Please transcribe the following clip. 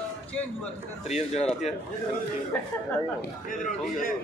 Change हुआ था। त्रिया जरा राती है।